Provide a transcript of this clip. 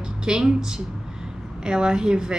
Quente, ela revela.